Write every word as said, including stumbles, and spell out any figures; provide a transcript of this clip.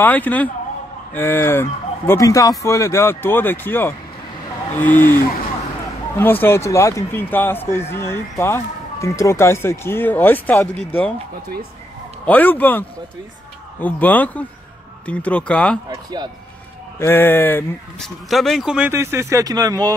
Like, né? É, vou pintar a folha dela toda aqui, ó. E vou mostrar o outro lado, tem que pintar as coisinhas aí, pá. Tem que trocar isso aqui. Olha o estado do guidão. Quanto isso? Olha o banco. Quanto isso? O banco tem que trocar. Arqueado. É, também comenta aí se vocês querem que nós mostre.